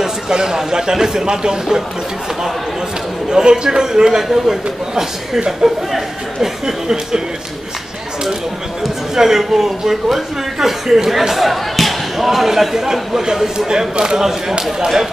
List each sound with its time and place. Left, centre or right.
0.0 s a man's voice: right
1.2 s a man's voice: right
3.3 s a man's voice: right; by 6.5 s centre
6.6 s a man's voice: centre
9.1 s a man's voice: centre